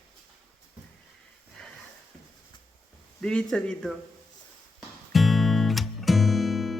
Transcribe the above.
Дивіться відео.